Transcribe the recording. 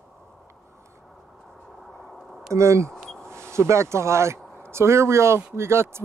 And then, so back to high. So here we are, we